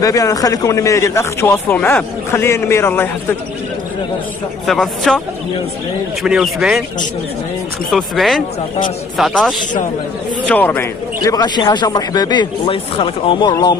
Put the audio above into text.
بابي أنا نخليكم النمرة ديال الأخ تواصلوا معاه. خلي النميره الله يحفظك. 06 78 75 19 46. اللي بغى شي حاجة مرحبا به، الله يسخر لك الأمور. اللهم.